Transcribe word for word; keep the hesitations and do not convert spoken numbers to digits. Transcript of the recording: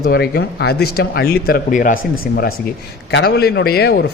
வரைக்கும் அதிர்ஷ்டம் அள்ளித்தரக்கூடிய ராசி இந்த சிம்ம ராசிக்கு. கடவுளினுடைய ஒரு.